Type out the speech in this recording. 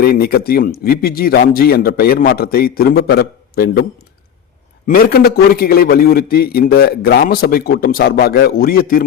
நீக்கத்தையும் VPG Ramji என்ற பெயர் மாற்றத்தை திரும்ப பெற வேண்டும். மேற்கண்ட கோரிக்கைகளை வலியுறுத்தி இந்த கிராம சபை கூட்டம் சார்பாக உரிய தீர்மானம்.